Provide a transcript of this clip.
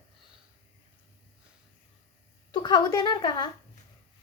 तू खाऊ देणार का हा?